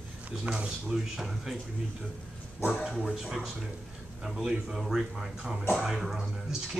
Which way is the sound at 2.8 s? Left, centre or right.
Centre.